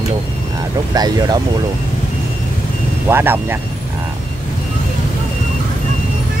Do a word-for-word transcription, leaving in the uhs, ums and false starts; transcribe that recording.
Luôn, à, rút đầy vô đó mua luôn, quá đông nha. À.